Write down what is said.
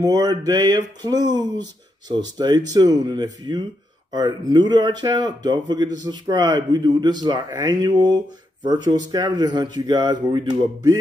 More day of clues, so stay tuned. And if you are new to our channel, don't forget to subscribe. This is our annual virtual scavenger hunt, you guys, where we do a